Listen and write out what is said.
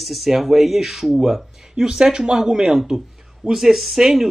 Servo é Yeshua. E o sétimo argumento, os essênios